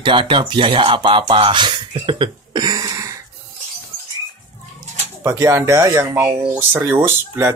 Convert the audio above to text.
Tidak ada biaya apa-apa. Bagi Anda yang mau serius belajar.